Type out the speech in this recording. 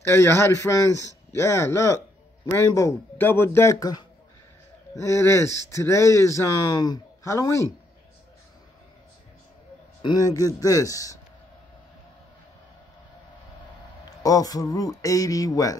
Hey, howdy, friends. Yeah, look. Rainbow double decker. Look at this. Today is Halloween. Look at this. Off of Route 80 West.